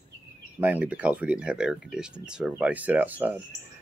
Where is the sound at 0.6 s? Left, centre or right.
Centre.